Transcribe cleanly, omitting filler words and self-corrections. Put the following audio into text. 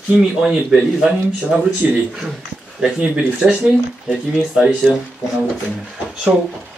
Kimi oni byli, zanim się nawrócili. Jakimi byli wcześniej, jakimi stali się po nawróceniu. So.